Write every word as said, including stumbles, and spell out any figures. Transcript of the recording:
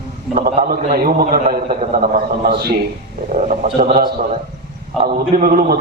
ನಮ್ಮ ತಾಲೂಕಿನ ಯುವ ಮುಖಂಡರಾಗಿರ್ತಕ್ಕಂಥ ನಮ್ಮ ಸನ್ಮಾನ್ಯ ಶ್ರೀ ನಮ್ಮ ಚಂದ್ರಹಾಸ್ ಅವರೇ, ಹಾಗೂ ಉದ್ಯಮಿಗಳು ಮತ್ತು.